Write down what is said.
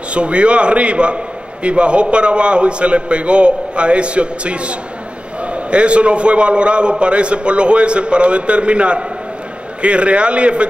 Subió arriba y bajó para abajo y se le pegó a ese occiso. Eso no fue valorado, parece, por los jueces para determinar que real y efectivamente.